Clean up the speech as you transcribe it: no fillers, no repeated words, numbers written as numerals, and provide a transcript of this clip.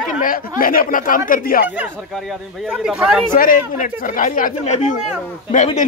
कि मैंने अपना काम कर दिया। ये तो सरकारी आदमी भैया, ये तो अपना काम। सर एक मिनट, सरकारी आदमी मैं भी हूँ, मैं भी।